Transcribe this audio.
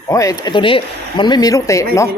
อ๋อไอตัวนี้มันไม่มีลูกเตะเนาะ